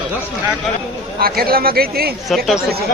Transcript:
આ કેટલામાં ગઈ હતી? 1700.